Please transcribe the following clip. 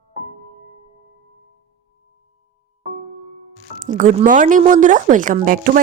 Good morning বন্ধুরা, welcome back to my